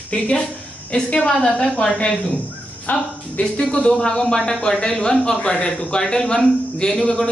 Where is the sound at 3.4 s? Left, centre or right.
Left.